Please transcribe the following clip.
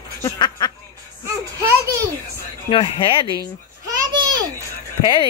I'm heading. You're heading. Heading. Petting.